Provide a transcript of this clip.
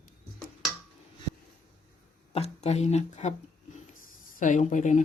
ตักไก่นะครับ ใส่ลงไปเลยนะ